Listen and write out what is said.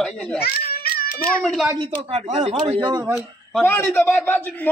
2 minute लागी तो काट के। अरे, पानी भाई। पानी तो बार बार।